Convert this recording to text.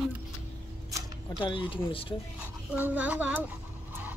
What are you eating, mister? Wow.